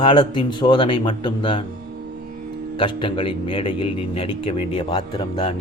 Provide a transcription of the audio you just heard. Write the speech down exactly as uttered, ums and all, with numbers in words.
காலத்தின் சோதனை மட்டும்தான். கஷ்டங்களின் மேடையில் நீ நடிக்க வேண்டிய பாத்திரம்தான்.